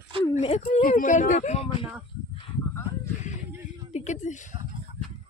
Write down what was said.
मेरे को ये करना। टिकट।